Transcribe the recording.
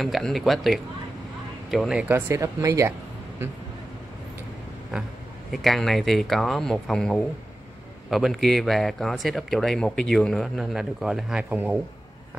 Ngắm cảnh thì quá tuyệt. Chỗ này có set up máy giặt. Cái căn này thì có một phòng ngủ ở bên kia và có set up chỗ đây một cái giường nữa, nên là được gọi là hai phòng ngủ.